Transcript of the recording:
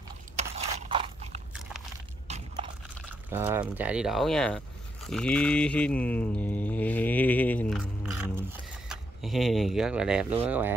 Rồi mình chạy đi đổ nha. Rất là đẹp luôn đó các bạn.